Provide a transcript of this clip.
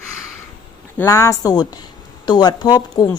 ล่าสุด ตรวจพบกลุ่ม